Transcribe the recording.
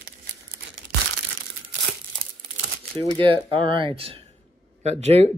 See what we get. All right. Got